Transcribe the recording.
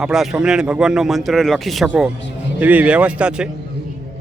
આપણા સ્વામિનારાયણ ભગવાનનો મંત્ર લખી શકો એવી વ્યવસ્થા છે.